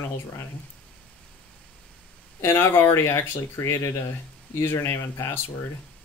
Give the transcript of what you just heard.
Running. And I've already actually created a username and password.